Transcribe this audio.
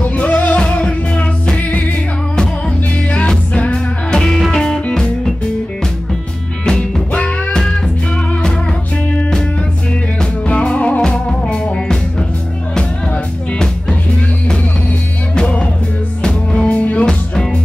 Love and mercy on the outside. Keep a wise conscience alongside. Keep your pistol on your shoulder.